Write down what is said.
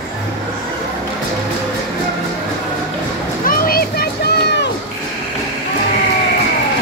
Go, Ethan, go!